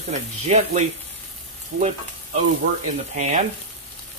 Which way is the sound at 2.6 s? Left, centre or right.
Right.